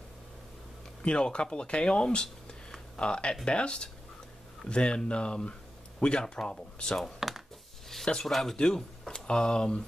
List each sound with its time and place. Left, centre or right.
1.0 s speech: left
6.2 s speech: centre
7.2 s a sound: centre
8.0 s speech: centre
8.3 s speech: centre
8.5 s speech: centre